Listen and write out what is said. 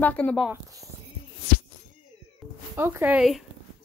Back in the box. Okay.